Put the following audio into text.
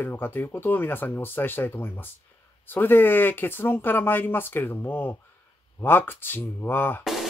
いるのかということを皆さんにお伝えしたいと思います。それで結論から参りますけれども、ワクチンは。